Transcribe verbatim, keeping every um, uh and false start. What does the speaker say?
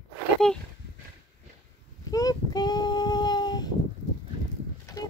Kitty! Kitty!